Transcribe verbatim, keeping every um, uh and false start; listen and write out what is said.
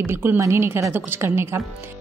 बिल्कुल मन ही नहीं कर रहा था कुछ करने का।